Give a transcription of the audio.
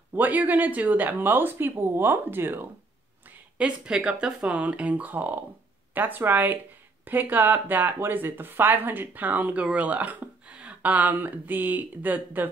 What you're going to do that most people won't do is pick up the phone and call. That's right. Pick up that, what is it, the 500-pound gorilla. The